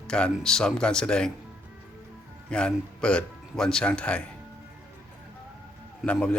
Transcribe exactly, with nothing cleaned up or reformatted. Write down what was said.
การซ้อมการแสดง งานเปิดวันช้างไทย นำบรรย